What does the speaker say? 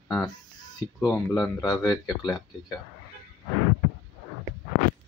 Ha, siklon bilan razvedka qilyapti ekan.